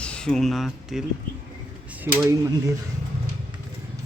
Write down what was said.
शिवनातील शिवाई मंदिर.